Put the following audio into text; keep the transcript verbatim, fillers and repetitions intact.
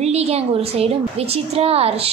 புள்ளி கேங் ஒரு சைடும், விசித்ரா, ஹர்ஷ்.